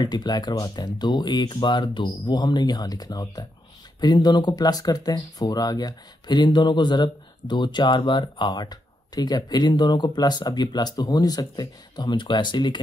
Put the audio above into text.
Multiply करवाते हैं, 2 एक बार 2, वो हमने यहाँ लिखना होता है। फिर इन दोनों को प्लस करते हैं, 4 आ गया। फिर इन दोनों को ज़रब, 2 4 बार 8, ठीक है। फिर इन दोनों को प्लस, अब ये प्लस तो हो नहीं सकते तो हम इसको ऐसे ही लिखेंगे।